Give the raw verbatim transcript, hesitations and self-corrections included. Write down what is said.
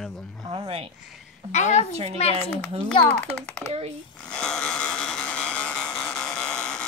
Of them. All right. I hope he Turn again. smashes Ooh, it's so scary.